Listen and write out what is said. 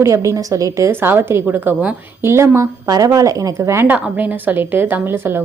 அப்படின்னு சொல்லிட்டு சாவித்திரி கொடுக்கவும், இல்லம்மா பரவாயில்ல எனக்கு வேண்டாம் அப்படின்னு சொல்லிட்டு தமிழ் சொல்ல.